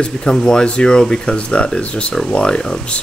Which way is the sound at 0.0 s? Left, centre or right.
Centre.